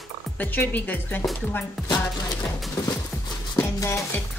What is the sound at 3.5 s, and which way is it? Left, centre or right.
Music, left.